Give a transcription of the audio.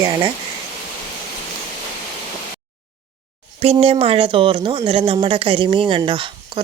ആണ്. പിന്നെ മഴ തോർന്നു. അന്നേരം നമ്മുടെ കരിമീൻ കണ്ടോ,